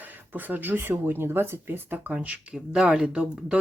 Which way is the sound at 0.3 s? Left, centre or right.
Right.